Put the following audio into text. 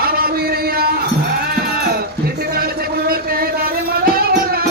బాబు ఈరయ్య ఇంటికాడ చెప్పులు పెడితే దాని.